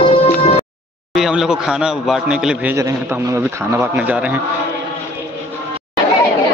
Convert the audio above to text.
अभी हम लोग को खाना बांटने के लिए भेज रहे हैं, तो हम लोग अभी खाना बांटने जा रहे हैं।